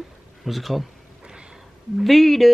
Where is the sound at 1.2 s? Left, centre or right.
Right.